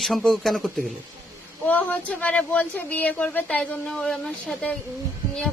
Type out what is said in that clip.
সম্পর্ক কেন করতে গেলে? ও হচ্ছে পারে বলছে বিয়ে করবে, তাই জন্য ও আমার সাথে নিয়ে।